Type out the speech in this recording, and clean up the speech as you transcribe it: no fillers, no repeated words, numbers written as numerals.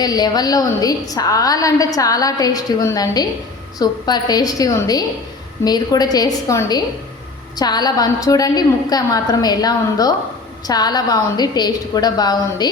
లెవెల్లో ఉంది. చాలా అంటే చాలా టేస్టీగా ఉందండి, సూపర్ టేస్టీ ఉంది. మీరు కూడా చేసుకోండి, చాలా బాగుంది. చూడండి ముక్క మాత్రం ఎలా ఉందో, చాలా బాగుంది, టేస్ట్ కూడా బాగుంది.